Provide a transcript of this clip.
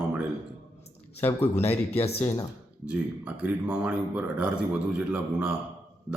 મળેલ હતી. સાહેબ, કોઈ ગુનાહિત ઇતિહાસ છે એના? જી, આ કિરીટ માવાણી ઉપર 18થી વધુ જેટલા ગુના.